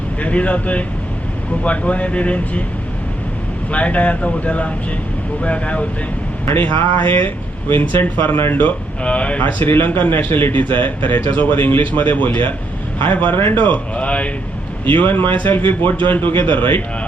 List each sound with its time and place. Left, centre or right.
0.2 s speech: left
3.7 s speech: left
6.5 s speech: left
9.0 s speech: left
9.6 s speech: left
13.9 s speech: left
14.8 s speech: left